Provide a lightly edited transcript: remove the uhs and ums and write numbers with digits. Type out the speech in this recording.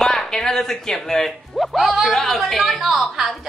มากเกณฑ์ไม่รู้สึกเจ็บเลย ถือว่าโอเค มันร่อนออกค่ะพี่